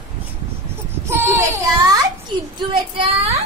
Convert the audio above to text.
কিট্টু বেটা, কিট্টু বেটা।